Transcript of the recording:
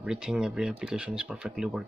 Everything, every application is perfectly working.